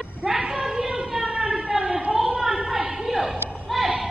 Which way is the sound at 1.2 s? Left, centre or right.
Right.